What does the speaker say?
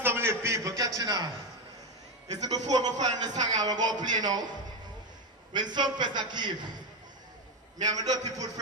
Some little people catching on. It's before I find the song I will go play now. When some person keep, me and my dirty foot.